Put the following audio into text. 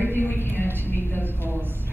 Everything we can to meet those goals.